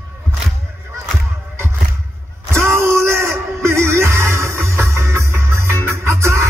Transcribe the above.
Don't let me in. I'm tired.